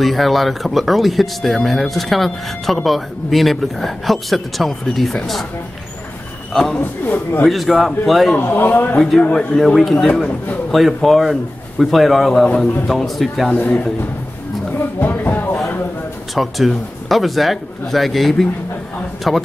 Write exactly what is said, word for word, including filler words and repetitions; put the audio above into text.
You had a lot of a couple of early hits there, man. Just kind of talk about being able to help set the tone for the defense. Um, we just go out and play, and we do what you know we can do, and play to par, and we play at our level and don't stoop down to anything. So. Talk to other Zach, Zach Abey. Talk about